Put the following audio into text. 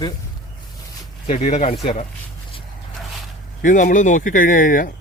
ചെടിയുടെ കാണിച്ചു തരാം. ഇത് നമ്മൾ നോക്കിക്കഴിഞ്ഞ് കഴിഞ്ഞാൽ